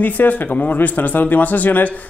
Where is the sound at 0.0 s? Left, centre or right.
Left.